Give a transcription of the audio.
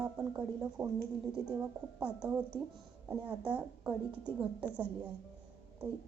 आपण कढीला फोडणी दिली होती तेव्हा खूप पातळ होती आणि आता कढी किती घट्ट झाली आहे. तर.